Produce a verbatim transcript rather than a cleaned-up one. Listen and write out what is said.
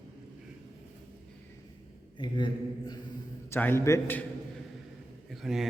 এখানে child bed, এখানে।